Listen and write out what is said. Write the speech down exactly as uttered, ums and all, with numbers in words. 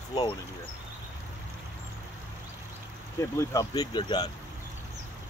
Flowing in here. Can't believe how big they're got.